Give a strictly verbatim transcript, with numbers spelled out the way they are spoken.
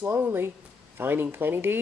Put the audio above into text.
Slowly, finding plenty to eat.